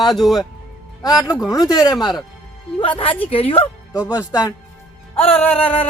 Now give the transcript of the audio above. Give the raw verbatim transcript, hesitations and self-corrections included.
જોવે. આ આટલું ઘણું થઈ રે મારે. ઈ વાત સાચી કરી હો. તો બસ તાણ. અરે અરે અરે.